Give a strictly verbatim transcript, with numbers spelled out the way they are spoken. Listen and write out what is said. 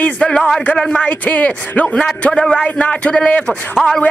The Lord God Almighty. Look not to the right nor to the left. Always.